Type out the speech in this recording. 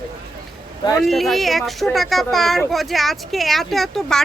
Only 100 টাকা পার গজে। আজকে এত এত।